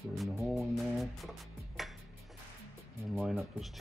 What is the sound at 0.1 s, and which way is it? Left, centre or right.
Music, centre.